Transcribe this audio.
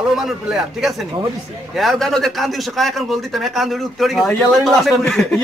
ভালো মানুষ প্লেয়ার, ঠিক আছে নি? হ্যাঁ, জানো যে কান্দি কায় এখন গোল দিতাম, এক কান্দি উঠতে গেছে।